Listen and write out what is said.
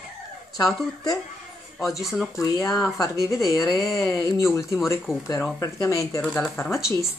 Ciao a tutte, oggi sono qui a farvi vedere il mio ultimo recupero. Praticamente ero dalla farmacista.